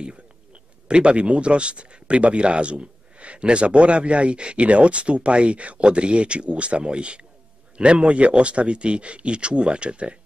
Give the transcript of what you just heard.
Pribavi mudrost, pribavi razum. Ne zaboravljaj i ne odstupaj od riječi usta mojih. Nemoj je ostaviti i čuvat će te.